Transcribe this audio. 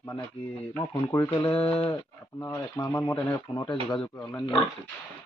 মানে কি, মই ফোন কৰি পেলাই আপোনাৰ একমাহমান মই তেনেকৈ ফোনতে যোগাযোগ কৰি অনলাইন।